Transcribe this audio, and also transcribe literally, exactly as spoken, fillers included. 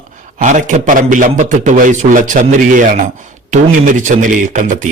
അറയ്ക്കപ്പറമ്പിൽ അമ്പത്തെട്ട് വയസ്സുള്ള ചന്ദ്രികയാണ് തൂങ്ങി മരിച്ച നിലയിൽ കണ്ടെത്തിയത്.